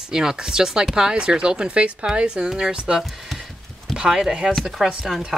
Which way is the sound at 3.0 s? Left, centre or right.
Centre.